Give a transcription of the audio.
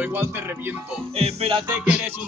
Igual te reviento. Espérate que eres un